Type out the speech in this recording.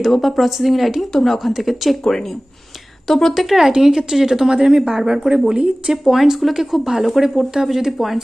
দেবো বা processing writing, তোমরা ওখান থেকে চেক করে নিও। তো প্রত্যেকটা রাইটিংয়ের ক্ষেত্রে যেটা তোমাদের আমি বারবার করে বলি যে পয়েন্টসগুলোকে খুব ভালো করে পড়তে হবে। যদি পয়েন্টস